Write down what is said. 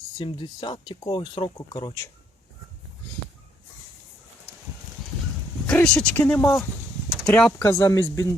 70 якогось року, коротше. Кришечки нема. Тряпка замість.